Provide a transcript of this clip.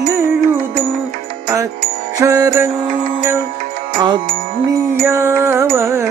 എഴുതും അക്ഷരങ്ങൾ അഗ്നിയാവ.